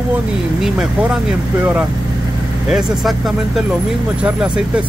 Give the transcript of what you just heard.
Ni mejora ni empeora. Es exactamente lo mismo echarle aceite.